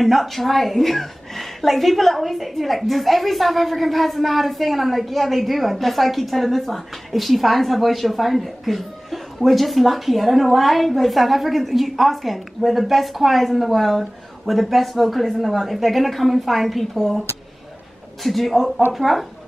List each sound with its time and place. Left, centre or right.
0.0 s a woman's voice: centre
18.2 s a woman's voice: centre